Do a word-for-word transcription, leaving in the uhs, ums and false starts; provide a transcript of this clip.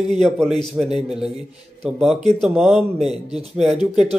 या पुलिस में नहीं मिलेगी। तो बाकी तमाम में जिसमें एजुकेटर।